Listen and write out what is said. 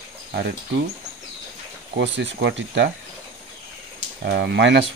आरो 2 cos square theta minus।